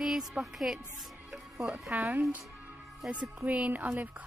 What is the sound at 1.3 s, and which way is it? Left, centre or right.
Music, centre.